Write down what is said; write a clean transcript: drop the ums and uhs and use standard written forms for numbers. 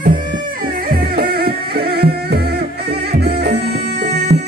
(no speech)